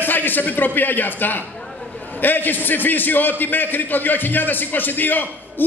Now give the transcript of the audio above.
Θα έχεις επιτροπή για αυτά. Έχεις ψηφίσει ότι μέχρι το 2022.